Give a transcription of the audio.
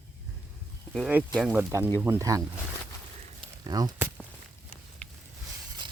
เอ้ยเสียงรถดังอยู่หนทาง เอา